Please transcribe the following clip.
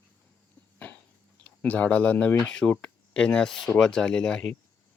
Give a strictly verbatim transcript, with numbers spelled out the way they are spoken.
झाडाला नवीन शूट येण्यास सुरुवात झालेली आहे.